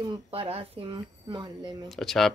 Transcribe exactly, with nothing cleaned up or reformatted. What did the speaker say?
परासी मोहल्ले में। अच्छा।